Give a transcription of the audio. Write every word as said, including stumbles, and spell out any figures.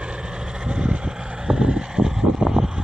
(no speech)